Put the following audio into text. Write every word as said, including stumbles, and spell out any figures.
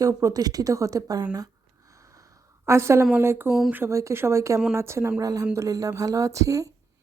কেউ প্রতিষ্ঠিত হতে পারে না। আসসালামু আলাইকুম সবাইকে, সবাই কেমন আছেন? আমরা আলহামদুলিল্লাহ ভালো আছি।